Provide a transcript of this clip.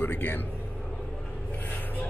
It again.